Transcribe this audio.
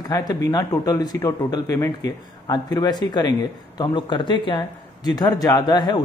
सिखाए थे बिना टोटल रिसीट और टोटल पेमेंट के, आज फिर वैसे ही करेंगे। तो हम लोग करते क्या है, जिधर ज़्यादा है।